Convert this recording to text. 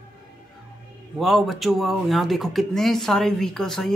वाह बच्चों वाह, यहाँ देखो कितने सारे व्हीकल्स हैं।